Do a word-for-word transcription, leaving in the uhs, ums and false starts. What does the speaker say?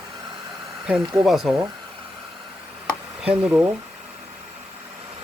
팬 꼽아서 팬으로.